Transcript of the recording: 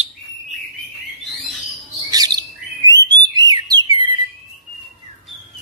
(no speech)